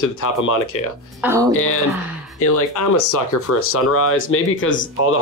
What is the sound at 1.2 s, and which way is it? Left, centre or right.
Speech, centre.